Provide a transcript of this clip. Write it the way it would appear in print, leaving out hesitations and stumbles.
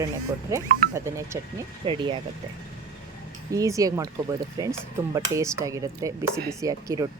ಕೊಟ್ಟರೆ ಬದನೆ ಚಟ್ನಿ ರೆಡಿಯಾಗುತ್ತೆ. ಈಸಿಯಾಗಿ ಮಾಡ್ಕೋಬೋದು ಫ್ರೆಂಡ್ಸ್, ತುಂಬ ಟೇಸ್ಟಾಗಿರುತ್ತೆ. ಬಿಸಿ ಬಿಸಿ ಅಕ್ಕಿ ರೊಟ್ಟಿ.